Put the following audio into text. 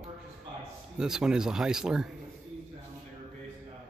This one is a Heisler.